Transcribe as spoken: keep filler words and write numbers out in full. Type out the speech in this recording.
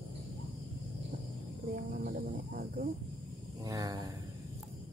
Liang nama da meuni ageng. Nah.